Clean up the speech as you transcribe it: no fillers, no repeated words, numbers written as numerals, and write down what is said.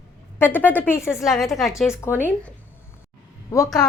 పెద్ద పెద్ద పీసెస్ లాగా అయితే కట్ చేసుకొని ఒక